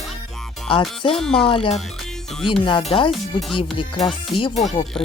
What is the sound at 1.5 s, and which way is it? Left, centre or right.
Speech, left.